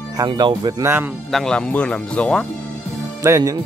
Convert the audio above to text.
hàng đầu Việt Nam đang làm mưa làm gió. Đây là những